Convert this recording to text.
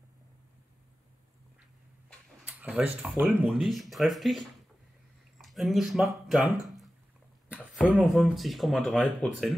Recht vollmundig, kräftig im Geschmack, dank 55,3%.